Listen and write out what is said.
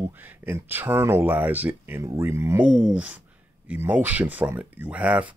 internalize it and remove emotion from it. You have